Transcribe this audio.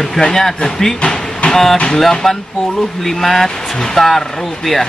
Harganya ada di 85 juta rupiah.